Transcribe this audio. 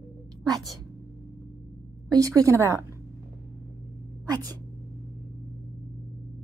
What? What are you squeaking about? What?